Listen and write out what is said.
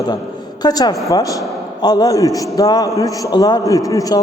Kaç harf var? Ala 3, da 3, lar 3, 3,